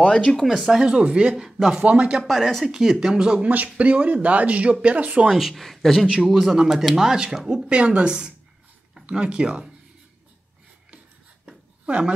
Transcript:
Pode começar a resolver da forma que aparece aqui. Temos algumas prioridades de operações. E a gente usa na matemática o PEMDAS. Aqui, ó. Ué, mas